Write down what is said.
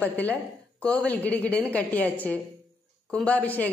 கோவில் கிடுகிடுன்னு கட்டியாச்சு. கும்பாபிஷேக.